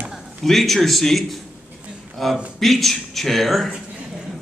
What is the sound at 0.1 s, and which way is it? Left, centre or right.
A man's voice, centre.